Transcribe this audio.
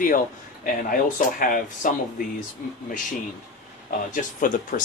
Steel, and I also have some of these machined just for the